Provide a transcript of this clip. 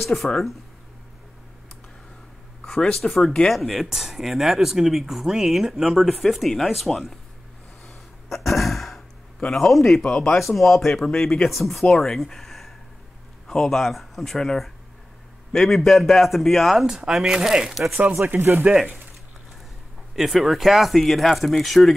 Christopher. Christopher getting it, and that is going to be green, numbered to 50. Nice one. Going to Home Depot, buy some wallpaper, maybe get some flooring. Hold on, I'm trying to... Maybe Bed Bath & Beyond. I mean, hey, that sounds like a good day. If it were Kathy, you'd have to make sure to